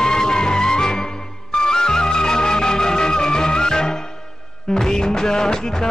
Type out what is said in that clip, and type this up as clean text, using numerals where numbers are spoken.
ನಿಂಗಾಗಿ.